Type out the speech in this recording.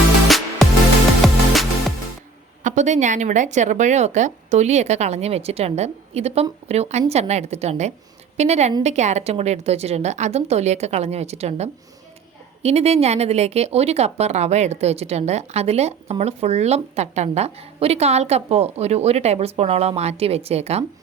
അപ്പോൾ ഇത് ഞാനിവിടെ ചെറുപഴമൊക്കെ തൊലിയൊക്കെ കളഞ്ഞ് വെച്ചിട്ടുണ്ട്. ഇതിപ്പം ഒരു 5 എണ്ണം എടുത്തിട്ടുണ്ട്. പിന്നെ 2 ക്യാരറ്റും കൂടി എടുത്ത് വെച്ചിട്ടുണ്ട്. അതും തൊലിയൊക്കെ കളഞ്ഞ് വെച്ചിട്ടുണ്ട്. ഇനി ഇത് ഞാനിതിലേക്ക് 1 കപ്പ് റവ എടുത്ത് വെച്ചിട്ടുണ്ട്. അതിൽ നമ്മൾ ഫുള്ളും തട്ടണ്ട, ഒരു 1/4 കപ്പോ ഒരു ടേബിൾ സ്പൂണോളം മാറ്റി വെച്ചേക്കാം.